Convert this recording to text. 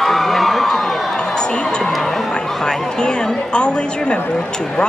Remember to be at Oxy tomorrow by 5 p.m. Always remember to rock.